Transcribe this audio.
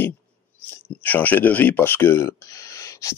Changer de vie parce que.